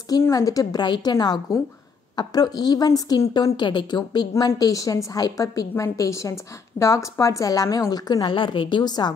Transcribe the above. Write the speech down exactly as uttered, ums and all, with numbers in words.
Skin வந்துட்டு Brayton ஆகும். அப்புறம் even skin tone கிடைக்கும். Pigmentations, hyper pigmentations, dark spots எல்லாமே உங்களுக்கு நல்லா ரெடியூஸ் ஆகும்.